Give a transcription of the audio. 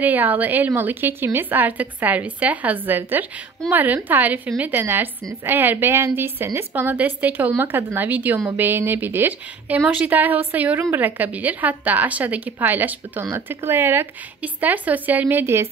Tereyağlı elmalı kekimiz artık servise hazırdır. Umarım tarifimi denersiniz. Eğer beğendiyseniz bana destek olmak adına videomu beğenebilir, emoji dahi olsa yorum bırakabilir. Hatta aşağıdaki paylaş butonuna tıklayarak ister sosyal medya.